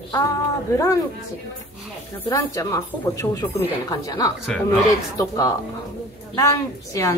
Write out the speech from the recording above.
あー、ブランチ。ブランチはまあほぼ朝食みたいな感じやな。そうやな。オムレツとか。ランチや。